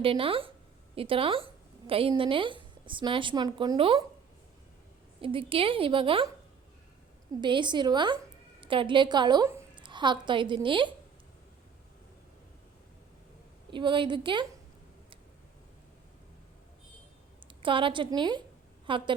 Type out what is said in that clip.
ಈ ಥರ ಕೈಯಿಂದನೇ ಸ್ಮ್ಯಾಶ್ ಮಾಡಿಕೊಂಡು ಇದಕ್ಕೆ ಇವಾಗ ಬೇಯಿಸಿರುವ ಕಡಲೆಕಾಳು ಹಾಕ್ತಾಯಿದ್ದೀನಿ. ಇವಾಗ ಇದಕ್ಕೆ ಖಾರ ಚಟ್ನಿ ಹಾಕ್ತಾ.